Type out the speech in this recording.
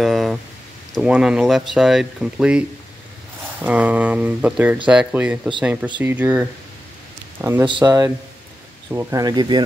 The one on the left side complete, but they're exactly the same procedure on this side. So we'll kind of give you an